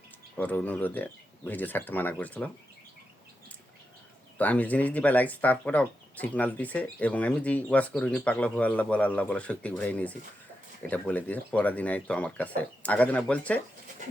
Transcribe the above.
ওর অনুরোধে ভিডিও ছাড়তে মানা করছিল। তো আমি জিনিস দিবা লাগছি, তারপরেও সিগনাল দিছে এবং আমি যে ওয়াজ করিনি পাগলা ভুয়া আল্লাহ বলা আল্লাহ বলা শক্তি ঘুরাই নিয়েছি, এটা বলে দিয়েছে। পরের দিন তো আমার কাছে আগা দিনা বলছে।